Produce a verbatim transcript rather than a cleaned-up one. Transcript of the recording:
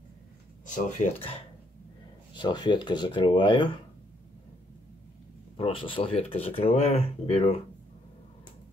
Салфетка. Салфетка закрываю. Просто салфеткой закрываю. Беру.